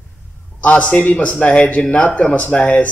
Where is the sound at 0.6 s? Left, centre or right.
Left.